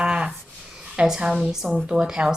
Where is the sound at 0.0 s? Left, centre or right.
Centre.